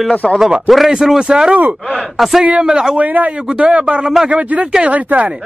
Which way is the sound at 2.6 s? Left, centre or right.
Centre.